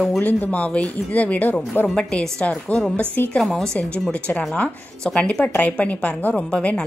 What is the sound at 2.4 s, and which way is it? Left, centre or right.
Speech, left.